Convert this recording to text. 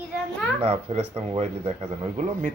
না, ফেরেস্তা মোবাইলে দেখা যায় না, ওইগুলো।